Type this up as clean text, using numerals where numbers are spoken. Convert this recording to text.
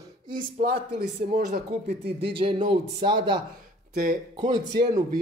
Isplati li se možda kupiti DJI Node sada, te koju cijenu bi